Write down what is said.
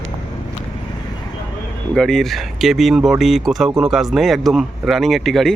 গাড়ির cabin, body কোথাও কোনো কাজ নেই, একদম রানিং একটি গাড়ি।